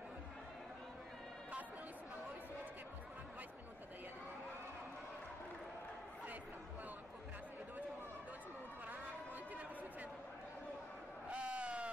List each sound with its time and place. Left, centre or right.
11.2 s sheep: right